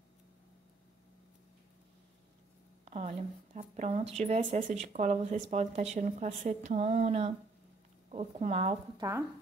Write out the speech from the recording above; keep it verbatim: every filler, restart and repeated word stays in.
Olha, tá pronto. Se tiver excesso de cola, vocês podem tá tirando com acetona ou com álcool, tá?